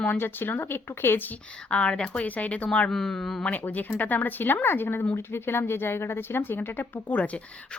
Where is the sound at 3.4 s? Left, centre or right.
Left.